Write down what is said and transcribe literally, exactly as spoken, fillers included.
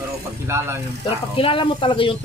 Pero pag kilala yung tao. Pero pag kilala mo talaga yung